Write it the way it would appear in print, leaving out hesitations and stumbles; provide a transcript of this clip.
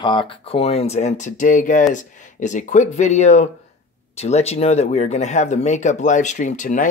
Hawk Coins. And today, guys, is a quick video to let you know that we are going to have the makeup live stream tonight.